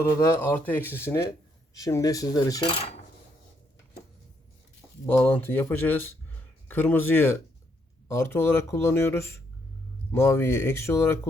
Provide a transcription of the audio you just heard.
Burada da artı eksisini şimdi sizler için bağlantı yapacağız. Kırmızıyı artı olarak kullanıyoruz. Maviyi eksi olarak.